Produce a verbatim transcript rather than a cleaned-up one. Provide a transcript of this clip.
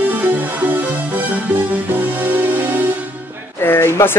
Eh, in base